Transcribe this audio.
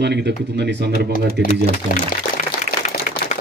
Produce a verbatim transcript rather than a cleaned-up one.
దక్కుతుందని ఈ సందర్భంగా తెలియజేస్తాను.